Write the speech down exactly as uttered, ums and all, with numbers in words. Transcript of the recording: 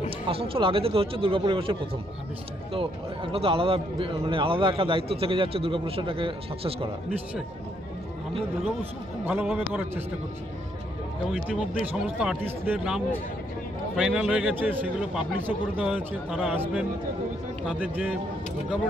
আসানসোল আগে থেকে হচ্ছে, দুর্গাপুর এবছর প্রথম। তো একটা তো আলাদা, মানে আলাদা একটা দায়িত্ব থেকে যাচ্ছে দুর্গাপুর উৎসবটাকে সাকসেস করা। নিশ্চয়ই আমরা দুর্গা উৎসব খুব ভালোভাবে করার চেষ্টা করছি এবং ইতিমধ্যেই সমস্ত আর্টিস্টদের নাম ফাইনাল হয়ে গেছে, সেগুলো পাবলিশও করে দেওয়া হয়েছে। তারা আসবেন, তাদের যে দুর্গাপুর।